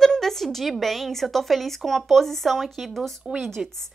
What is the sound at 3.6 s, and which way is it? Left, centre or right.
Speech, centre.